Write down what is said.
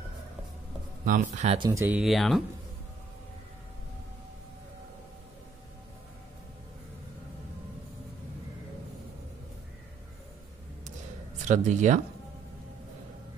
നാം ഹാച്ചിങ് ചെയ്യുകയാണ്. ശ്രദ്ധിക്കുക.